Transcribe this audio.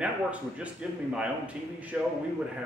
Networks would just give me my own TV show, we would have.